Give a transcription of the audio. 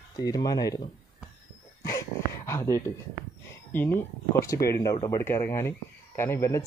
തീരുമാനമായിരുന്നു ആദ്യമായിട്ട്. ഇനി കുറച്ച് പേടിയുണ്ടാവും കേട്ടോ ഇവിടേക്ക് ഇറങ്ങാൻ. കാരണം ഇവന്റെ.